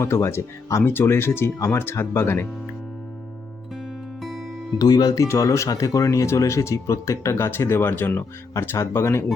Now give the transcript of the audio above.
মতো বাজে। আমি চলে এসেছি আমার ছাদ বাগানে। দুই বালতি জলও সাথে করে নিয়ে চলে এসেছি প্রত্যেকটা গাছে দেওয়ার জন্য। আর ছাদ বাগানে।